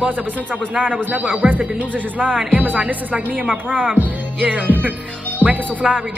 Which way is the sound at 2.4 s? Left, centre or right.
Right.